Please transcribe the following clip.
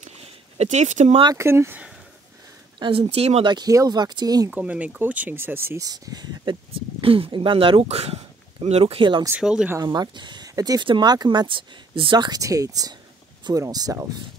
Het heeft te maken, en dat is een thema dat ik heel vaak tegenkom in mijn coaching sessies. Ik heb me daar ook heel lang schuldig aan gemaakt. Het heeft te maken met zachtheid voor onszelf.